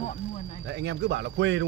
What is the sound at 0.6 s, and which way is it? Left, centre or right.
Speech, right.